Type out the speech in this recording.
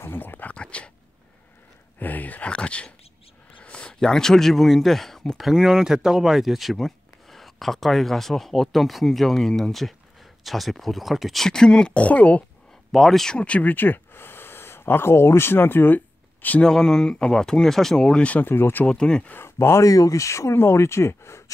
보는 거예요, 바깥에. 에이, 바깥에. 양철 지붕인데 뭐 100년은 됐다고 봐야 돼요, 집은. 가까이 가서 어떤 풍경이 있는지 자세히 보도록 할게요. 집 규모는 커요. 말이 시골집이지. 아까 어르신한테 지나가는, 동네 사시는 어르신한테 여쭤봤더니 말이 여기 시골 마을이지.